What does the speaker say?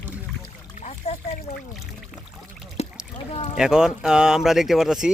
এখন আমরা দেখতে পারতাছি।